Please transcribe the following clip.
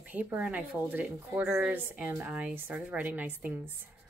Paper and I folded it in quarters and I started writing nice things.